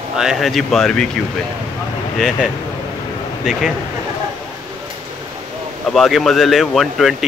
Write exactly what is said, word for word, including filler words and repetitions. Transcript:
आए हैं जी बारबेक्यू पे, ये है देखें। अब आगे मज़े लें। One twenty.